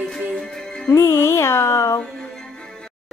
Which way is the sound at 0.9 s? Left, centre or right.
Left.